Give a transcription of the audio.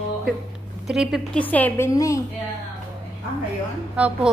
3:57 na eh. Kaya nga po eh. Ah, ngayon? Opo.